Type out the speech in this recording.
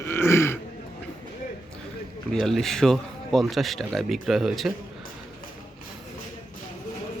4250 টাকায় বিক্রয় হয়েছে।